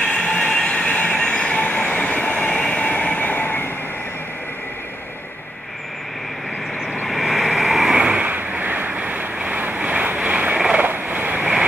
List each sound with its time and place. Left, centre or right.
0.0 s train: left
2.7 s vehicle: left
7.1 s vehicle: centre
8.1 s waves: right
8.5 s waves: right
9.8 s boat: right
10.8 s vehicle: right